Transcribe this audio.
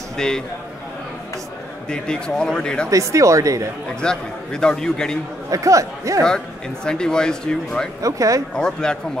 They takes all our data. They steal our data. Exactly. Without you getting a cut. Yeah. Cut, incentivized you, right? Okay. Our platform.